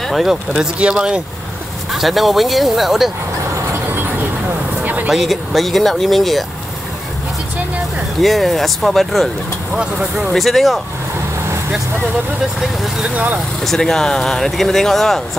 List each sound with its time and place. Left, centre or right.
0.0 s speech: centre
0.5 s speech: centre
1.9 s speech: centre
4.8 s a sound: right
5.1 s speech: centre
8.2 s speech: centre
9.8 s speech: centre
10.3 s speech: centre
13.0 s speech: right
13.6 s speech: centre